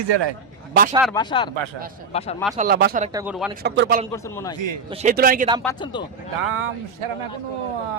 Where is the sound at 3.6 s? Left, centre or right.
Right.